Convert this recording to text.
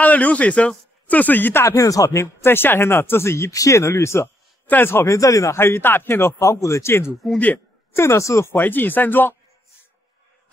它的流水声，这是一大片的草坪，在夏天呢，这是一片的绿色。在草坪这里呢，还有一大片的仿古的建筑宫殿，这呢是怀进山庄。